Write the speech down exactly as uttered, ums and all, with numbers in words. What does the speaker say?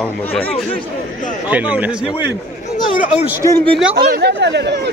اللهم بارك. كاين المليح. والله كان بالله. لا لا لا.